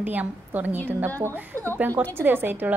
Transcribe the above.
ചെയ്യാൻ തുടങ്ങിയിട്ടുണ്ട്. അപ്പോൾ ഇപ്പം ഞാൻ കുറച്ച് ദിവസമായിട്ടുള്ളൂ.